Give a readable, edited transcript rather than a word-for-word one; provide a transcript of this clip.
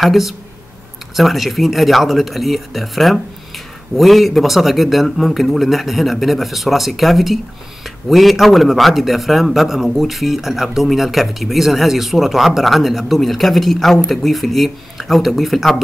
الحاجز. زي ما إحنا شايفين ادي عضلة الايه؟ ال diaphragm. وببساطة جدا ممكن نقول ان إحنا هنا بنبقى في ال thoracic cavity، وأول ما بعدي ال diaphragm ببقى موجود في ال abdominal cavity. إذا هذه الصورة تعبر عن ال abdominal cavity أو تجويف الايه؟ أو تجويف ال abdomen.